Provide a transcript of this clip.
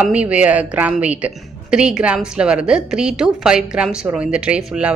கம்மி gram wait, 3 கிராம்ஸில் வருது. 3 to 5 grams வரும் இந்த ட்ரே ஃபுல்லாக.